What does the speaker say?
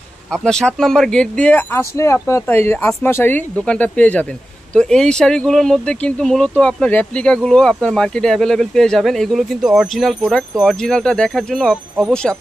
আপনার 7 number gate দিয়ে আসলে আপনারা তাই আসমা শাড়ি দোকানটা পেয়ে যাবেন। তো এই শাড়িগুলোর মধ্যে কিন্তু মূলত আপনার রেপ্লিকাগুলো আপনার মার্কেটে অ্যাভেলেবেল পেয়ে যাবেন। এগুলো কিন্তু অরিজিনাল প্রোডাক্ট। তো অরিজিনালটা দেখার জন্য অবশ্যই।